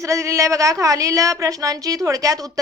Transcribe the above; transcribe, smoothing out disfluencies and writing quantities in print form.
दुसरं दिलेलं आहे बघा, खालील प्रश्नांची थोडक्यात उत्तर.